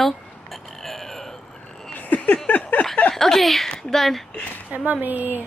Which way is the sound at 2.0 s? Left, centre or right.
Left.